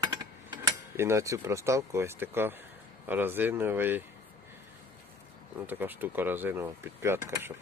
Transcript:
І на цю проставку ось така резиновий, ну, така штука резинова підп'ятка, щоб.